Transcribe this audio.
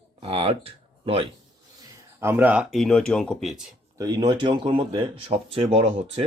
8, 9। আমরা এই 9টি অঙ্ক পেয়েছি। তো এই 9টি অঙ্কের মধ্যে সবচেয়ে বড় হচ্ছে।